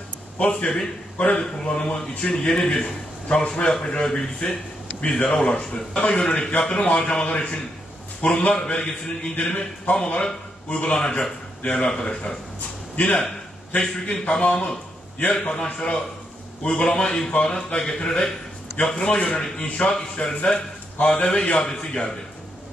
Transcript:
KOSGEB'in kredi kullanımı için yeni bir çalışma yapacağı bilgisi bizlere ulaştı. Buna yönelik yatırım harcamaları için kurumlar vergisinin indirimi tam olarak uygulanacak değerli arkadaşlar. Yine teşvikin tamamı diğer kazançlara uygulama imkanı da getirerek yatırıma yönelik inşaat işlerinde KDV iadesi geldi.